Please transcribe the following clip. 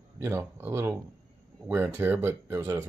You know, a little wear and tear, but it was at a